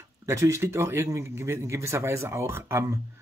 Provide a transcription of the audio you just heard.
Natürlich liegt auch irgendwie in gewisser Weise auch am